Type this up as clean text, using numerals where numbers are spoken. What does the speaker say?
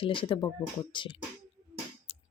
ছেলের সাথে বকবক করছি।